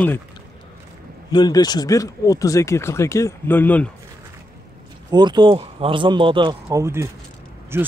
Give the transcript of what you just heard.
Дейт. 0501 32 42 00. Орто арзан баада Audi.